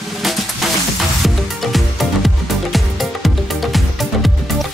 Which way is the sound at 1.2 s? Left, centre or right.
Centre.